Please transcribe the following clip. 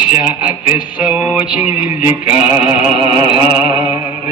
Вся Одесса очень велика.